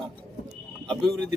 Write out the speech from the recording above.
అభివృద్ధి.